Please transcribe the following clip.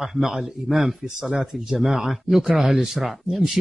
مع الإمام في صلاة الجماعة؟ يكره الإسراع، يمشي.